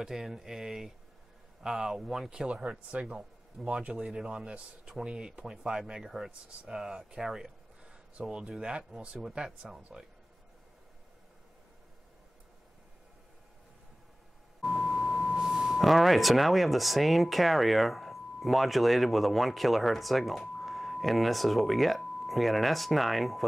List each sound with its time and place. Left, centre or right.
0.0 s speech: centre
14.6 s beep: centre
15.3 s speech: centre